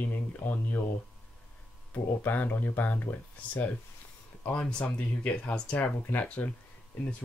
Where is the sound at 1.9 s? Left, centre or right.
Left.